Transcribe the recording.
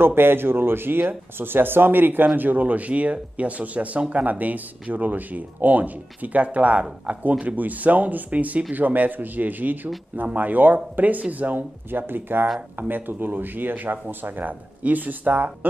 Europeia de Urologia, Associação Americana de Urologia e Associação Canadense de Urologia, onde fica claro a contribuição dos princípios geométricos de Egídio na maior precisão de aplicar a metodologia já consagrada. Isso está